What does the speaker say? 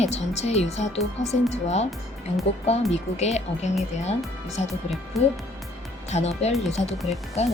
전체 유사도 퍼센트와 영국과 미국의 억양에 대한 유사도 그래프, 단어별 유사도 그래프가.